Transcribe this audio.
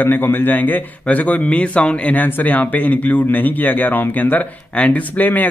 करने को मिल जाएंगे। वैसे कोई मी साउंड एनहेंसर यहाँ पे इंक्लूड नहीं किया गया रोम के अंदर। एंड डिस्प्ले में।